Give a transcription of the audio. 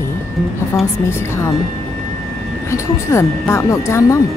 Have asked me to come and talk to them about Lockdown Mum.